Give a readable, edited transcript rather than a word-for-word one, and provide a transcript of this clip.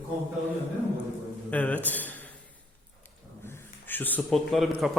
Komple alıyorsun değil mi boyu? Evet. Şu spotları bir kapat.